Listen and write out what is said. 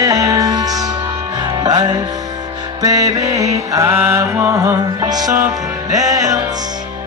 Life, baby, I want something else.